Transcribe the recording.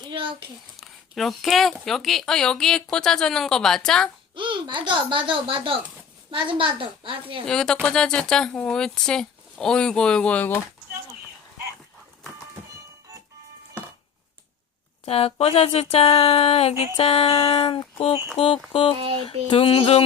이렇게. 이렇게? 여기에 꽂아주는 거 맞아? 응, 맞아, 맞아, 맞아. 맞아, 맞아, 맞아. 여기다 꽂아주자. 옳지. 어이구, 어이구, 어이구. 자, 꽂아주자. 여기 짠. 꾹꾹꾹. A, B, 둥둥.